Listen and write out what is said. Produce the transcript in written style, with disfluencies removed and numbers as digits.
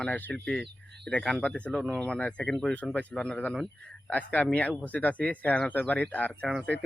মানে শিল্পী এটা গান পাতিছিল, মানে সেকেন্ড পজিশন পাইছিল, আপনারা জানুন। আজকে আমি উপস্থিত আছি সেহানাসের বাড়িতে। আর সেহানাস।